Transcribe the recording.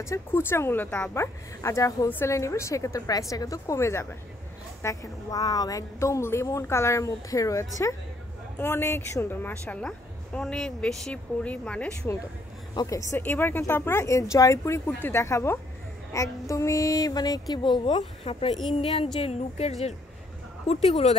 খুচরা মূল্যটা আবার, আর যারা হোলসেলে নেবেন সেক্ষেত্রে প্রাইসটা কিন্তু কমে যাবে। দেখেন ওয়াও, একদম লেমন কালারের মধ্যে রয়েছে, অনেক সুন্দর মাশাআল্লাহ, অনেক বেশি পরিমাণে সুন্দর। ওকে, সো এবার কিন্তু আপনারা জয়পুরি কুর্তি দেখাবো। একদমই মানে কি বলবো, আপনার ইন্ডিয়ান যে লুকের যে কুর্তিগুলো।